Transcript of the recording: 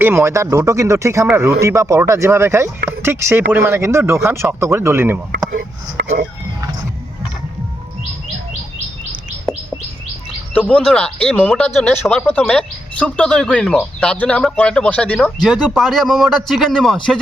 এই ময়দার ডোটো কিন্তু ঠিক আমরা রুটি বা পরোটা যেভাবে খাই ঠিক সেই পরিমাণে কিন্তু ডোখান শক্ত করে ডলে নিব। তো বন্ধুরা, এই মোমোটার জন্য সবার প্রথমে স্যুপটা তৈরি করে নিব। তার জন্য আমরা কড়াইটা বসাই দিন। যেহেতু পাহাড়িয়া মোমোটা চিকেন দিব, সেই।